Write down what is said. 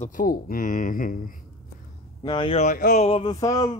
The pool. Mm-hmm. Now you're like, oh, well, the size of